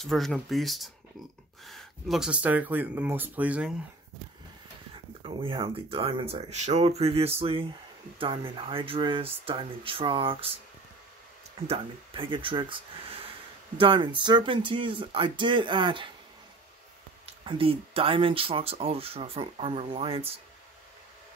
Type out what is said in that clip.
Version of Beast looks aesthetically the most pleasing. We have the diamonds I showed previously. Diamond Hydrus, Diamond Trox, Diamond Pegatrix, Diamond Serpentines. I did add the Diamond Trox Ultra from Armor Alliance.